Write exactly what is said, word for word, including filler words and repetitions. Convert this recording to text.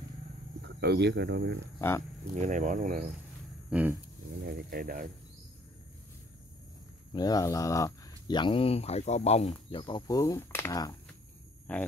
Ừ biết rồi đó, biết rồi. À. Như cái này bỏ luôn nè. Ừ. Cái này thì cày đợi. Nghĩa là là, là vẫn phải có bông và có phướng à. Hay.